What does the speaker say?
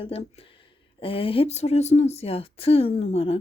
Hep soruyorsunuz ya tığ numaran.